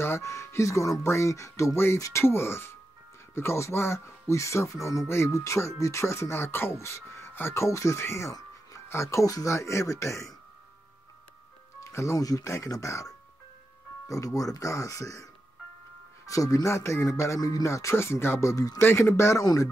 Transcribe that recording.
God, he's going to bring the waves to us. Because why? We surfing on the wave. We trust in our coast. Our coast is him. Our coast is our everything. As long as you're thinking about it. That's what the word of God said. So if you're not thinking about it, I mean you're not trusting God. But if you're thinking about it on a